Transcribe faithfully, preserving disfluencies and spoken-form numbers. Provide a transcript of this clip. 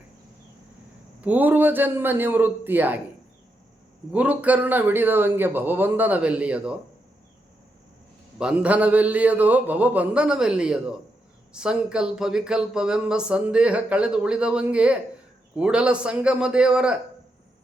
ಪೂರ್ವಜನ್ಮ ನಿವೃತ್ತಿಯಾಗಿ ಗುರುಕರ್ಣ ವಿಡಿದವಂಗೆ ಭವಬಂಧನವೆಲ್ಲಿಯದೋ, ಬಂಧನವೆಲ್ಲಿಯದೋ, ಭವಬಂಧನವೆಲ್ಲಿಯದೋ, ಸಂಕಲ್ಪ ವಿಕಲ್ಪವೆಂಬ ಸಂದೇಹ ಕಳೆದು ಉಳಿದವಂಗೆ ಕೂಡಲ ಸಂಗಮ ದೇವರ.